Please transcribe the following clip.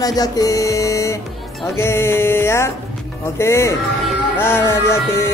Jaki. Oke ya. Oke. Nah, Jaki.